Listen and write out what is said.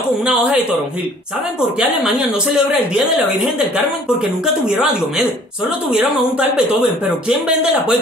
Con una hoja de toronjil. ¿Saben por qué Alemania no celebra el Día de la Virgen del Carmen? Porque nunca tuvieron a Diomedes. Solo tuvieron a un tal Beethoven, pero ¿quién vende la puerta?